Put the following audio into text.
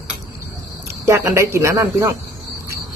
อยากอันใดกิ๋นอันนั้นพี่น้อง